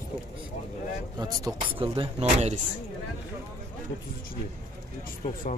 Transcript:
39 qildi. Nomeringiz? 33 390.